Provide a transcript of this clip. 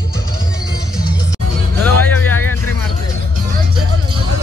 चलो भाई अभी आगे एंट्री मारते हैं।